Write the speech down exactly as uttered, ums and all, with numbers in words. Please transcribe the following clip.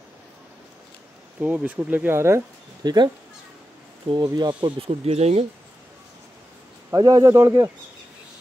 तो वो बिस्कुट लेके आ रहा है, ठीक है। तो अभी आपको बिस्कुट दिए जाएंगे। आजा आजा दौड़ के।